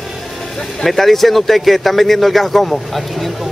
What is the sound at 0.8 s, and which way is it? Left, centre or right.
A man's voice, centre.